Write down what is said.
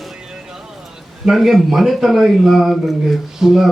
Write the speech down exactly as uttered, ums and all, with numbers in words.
ನನಗೆ ಮನೆತನ ಇಲ್ಲ, ನನಗೆ ಕುಲ.